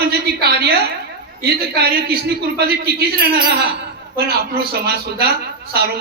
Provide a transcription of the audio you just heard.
म्हणजे ती कार्य, हे तर कार्य किसनी कृपाची टिकीच राहणार हा, पण आपलो समाज सुद्धा सारो.